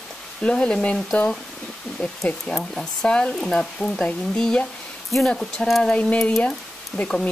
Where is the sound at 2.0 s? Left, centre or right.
Centre.